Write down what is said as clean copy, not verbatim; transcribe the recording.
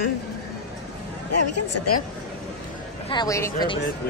Yeah, we can sit there. We're kind of waiting for these.